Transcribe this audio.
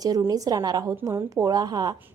ऋणीच राहणार आहोत. म्हणून पोळा हा.